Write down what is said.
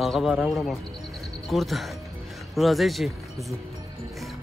هغه به راوړم کور ته. نو راځئ چې ځو.